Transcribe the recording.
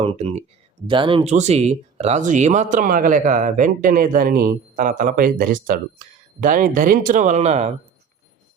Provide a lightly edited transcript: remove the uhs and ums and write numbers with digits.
ఉంటుంది. దానిని చూసి రాజు ఏమాత్రం ఆగలేక వెంటనే దానిని తన తలపై ధరిస్తాడు. దానిని ధరించడం వలన.